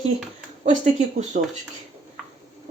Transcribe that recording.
Ось такі кусочки.